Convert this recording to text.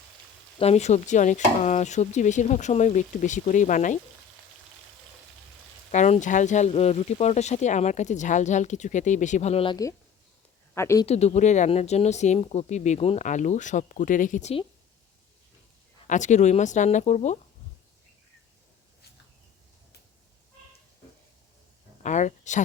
তো আমি সবজি বেশিরভাগ সময় একটু বেশি করেই বানাই, কারণ ঝাল ঝাল রুটি পরোটার সাথে আমার কাছে ঝাল ঝাল কিছু খেতেই বেশি ভালো লাগে। আর এই তো দুপুরে রান্নার জন্য সিম, কপি, বেগুন, আলু সব কুটে রেখেছি। আজকে রুই মাছ রান্না করব। আর